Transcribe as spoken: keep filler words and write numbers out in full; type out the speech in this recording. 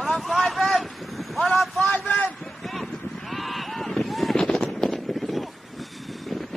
Hold op fejl, ven! Hold op fejl, ven!